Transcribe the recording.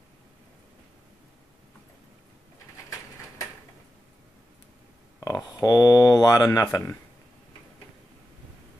A whole lot of nothing.